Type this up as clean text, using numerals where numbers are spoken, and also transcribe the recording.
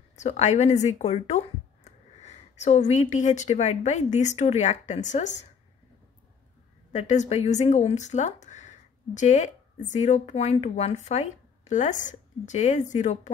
So I1 is equal to, so VTH divided by these two reactances, that is by using Ohm's law, J 0.15 plus J 0.